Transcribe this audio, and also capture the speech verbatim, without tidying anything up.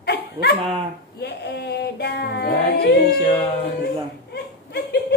Ubos na. Yeah, done. Congratulations! Wait lang.